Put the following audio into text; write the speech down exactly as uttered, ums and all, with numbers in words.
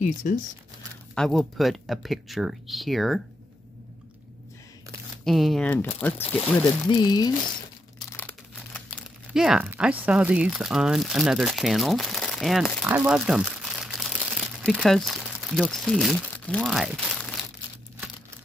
Pieces. I will put a picture here. And let's get rid of these. Yeah, I saw these on another channel and I loved them because you'll see why.